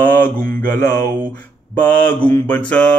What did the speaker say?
Bagong galaw, bagong bansa.